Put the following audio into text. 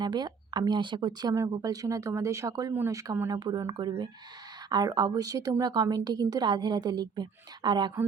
আমি আশা করছি আমার গোপাল সোনা তোমাদের সকল মনস্কামনা পূরণ করবে। আর অবশ্যই তোমরা কমেন্টে কিন্তু রাধে রাধে লিখবে। আর এখন।